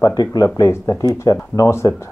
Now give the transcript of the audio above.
Particular place. The teacher knows it.